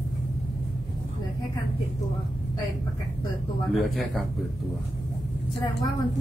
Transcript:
เหลือแค่การเปลี่ยนตัวประกาศเปิดตัว เหลือแค่การเปิดตัว แสดงว่าวัน